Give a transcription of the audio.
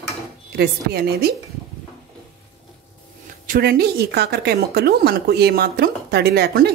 Recipe అనేది. చూడండి, ఈ కాకరకాయ ముక్కలు మనకు ఏమాత్రం తడి లేకుండా.